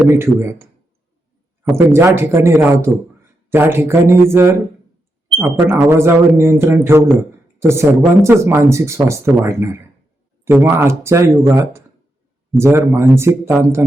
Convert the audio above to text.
कमी ठेवूयात. आपण ज्या ठिकाणी राहतो त्या ठिकाणी जर आपण आवाजावर नियंत्रण ठेवलं तर सर्वांचंच मानसिक स्वास्थ्य वाढणार आहे. तेव्हा आजच्या युगात जर मानसिक ताणतणाव.